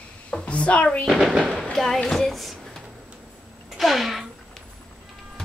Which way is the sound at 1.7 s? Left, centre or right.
Centre.